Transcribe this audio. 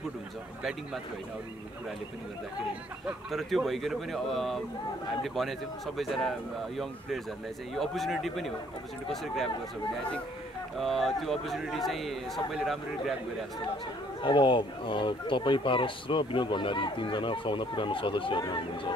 हुन्छ, ब्याटिङ मात्र होइन, अरू कुराले पनि गर्दाखेरि होइन। तर त्यो भइकन पनि हामीले भनेको थियौँ सबैजना यङ प्लेयर्सहरूलाई चाहिँ यो अपर्च्युनिटी पनि हो, अपर्च्युनिटी कसरी ग्र्याब गर्छ भने I think त्यो अपर्च्युनिटी चाहिँ सबैले राम्ररी ग्र्याब गरे जस्तो लाग्छ। अब तपाईँ, पारस र विनोद भण्डारी तिनजना सबभन्दा पुरानो सदस्यहरूमा हुनुहुन्छ।